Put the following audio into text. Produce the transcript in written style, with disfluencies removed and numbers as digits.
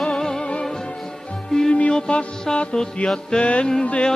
Il mio passato ti attende.